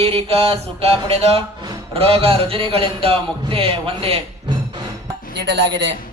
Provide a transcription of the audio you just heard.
ಸುಖ ಪಡೆದು ರೋಗ ರುಜಿನಗಳಿಂದ ಮುಕ್ತಿ ಹೊಂದಿ ನೀಡಲಾಗಿದೆ.